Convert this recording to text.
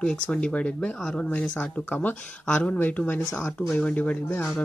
X1 divided by R1 minus R2 comma R1 Y2 minus R2 Y1 divided by R1.